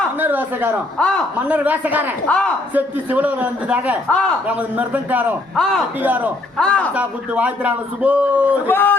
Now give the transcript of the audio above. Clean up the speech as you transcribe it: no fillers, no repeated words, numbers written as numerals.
மன்னர் வேஷக்காரன். மன்னர் வேஷக்காரன் செத்து சிவலோகம் வந்ததாக நமது மிருதங்காரம் கெட்டிக்காரம் குத்து வாழ்த்துறாங்க. சுபோ.